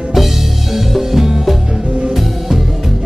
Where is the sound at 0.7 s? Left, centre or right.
Centre.